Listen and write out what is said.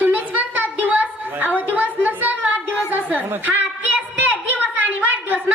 तुम्हीच म्हणतात दिवस. अहो, दिवस नसल, वाढदिवस असल. हा, तेच ते दिवस आणि वाढदिवस.